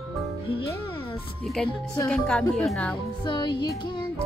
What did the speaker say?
Yes. You can come here now. So you can.